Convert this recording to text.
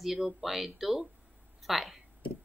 0.25.